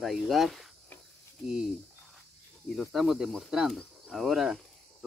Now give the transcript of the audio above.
Ayudar y lo estamos demostrando. Ahora.